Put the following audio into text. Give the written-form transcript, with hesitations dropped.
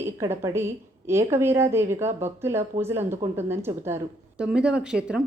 ఇక్కడ పడి ఏకవీరాదేవిగా భక్తుల పూజలు అందుకుంటుందని చెబుతారు. తొమ్మిదవ క్షేత్రం.